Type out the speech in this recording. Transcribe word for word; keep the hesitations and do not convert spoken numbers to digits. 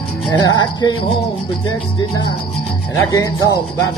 And I came home, but text did not. And I can't talk about the